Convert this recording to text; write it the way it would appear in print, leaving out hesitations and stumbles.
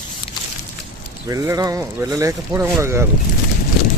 వెళ్ళలేకపోవడం కూడా కాదు.